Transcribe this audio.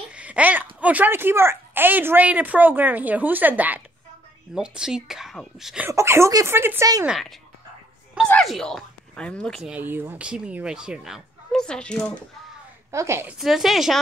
And we're trying to keep our age-rated programming here. Who said that? Nazi cows. Okay, who keeps freaking saying that? Mustachio. I'm looking at you. I'm keeping you right here now. Mustachio. Okay, so today's challenge.